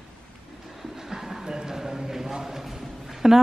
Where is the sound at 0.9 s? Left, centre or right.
Centre.